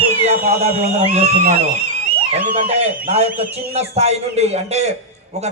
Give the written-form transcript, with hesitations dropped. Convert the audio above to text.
పూర్తిగా పాదాభివందనం చేస్తున్నాను. ఎందుకంటే నా యొక్క చిన్న స్థాయి నుండి, అంటే ఒక